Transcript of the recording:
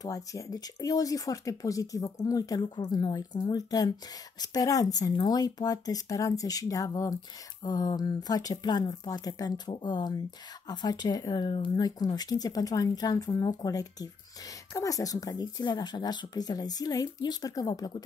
Situație. Deci e o zi foarte pozitivă, cu multe lucruri noi, cu multe speranțe noi, poate speranțe și de a vă face planuri, poate pentru a face noi cunoștințe, pentru a intra într-un nou colectiv. Cam astea sunt predicțiile, așadar surprizele zilei. Eu sper că v-au plăcut.